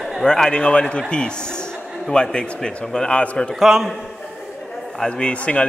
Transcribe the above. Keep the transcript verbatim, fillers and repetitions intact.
We're adding our little piece to what takes place. So I'm gonna ask her to come as we sing a